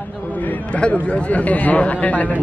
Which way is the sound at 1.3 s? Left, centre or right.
Left.